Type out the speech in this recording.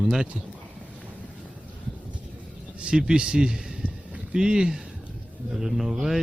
В неті. CPCP, Renovate.